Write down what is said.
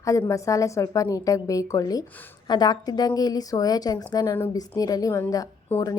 ಅದು ಮಸಾಲೆ ಸ್ವಲ್ಪ ನೀಟಾಗಿ ಬೇಯ್ಕೊಳ್ಳಿ. ಅದಾಗ್ತಿದ್ದಂಗೆ ಇಲ್ಲಿ ಸೋಯಾ ಚಂಕ್ಸ್ನ ನಾನು ಬಿಸಿನೀರಲ್ಲಿ ಒಂದು 3.